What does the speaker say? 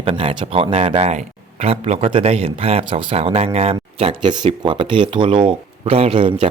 ปัญหาเฉพาะหน้าได้ ครับเราก็จะได้เห็นภาพสาวๆนางงามจาก 70 กว่าประเทศทั่วโลก ร่าเริงแจ่ม